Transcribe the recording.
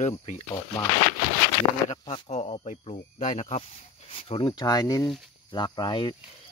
เริ่มผลิออกมา เลี้ยงไว้สักพักก็เอาไปปลูกได้นะครับ สวนคุณชายเน้นหลากหลาย